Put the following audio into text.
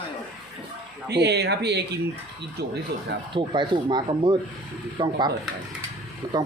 พี่เอครับพี่เอกินจุที่สุดครับ ถูกไปถูกมาก็มืดต้องปรับ ต้อง